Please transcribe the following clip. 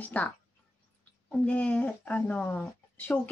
した。で、証